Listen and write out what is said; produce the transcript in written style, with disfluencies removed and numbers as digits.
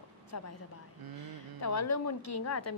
สบายๆแต่ว่าเรื่องบนกรีนก็อาจจะ